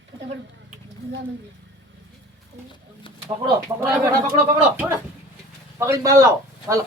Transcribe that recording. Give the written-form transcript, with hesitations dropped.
ફટાફટ ગુલામ. પકડો, પકડો, બેઠા, પકડો, પકડો, પકડીને બહાર લાવો, બહાર લાવો.